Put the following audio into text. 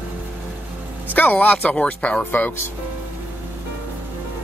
It's got lots of horsepower, folks.